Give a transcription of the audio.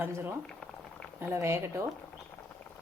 அஞ்சிரும். நல்லா வேகட்டும்.